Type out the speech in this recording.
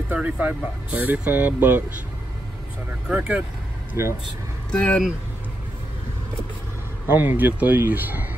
35 bucks. 35 bucks. So they're Cricut. Yeah. Thin. I'm gonna get these.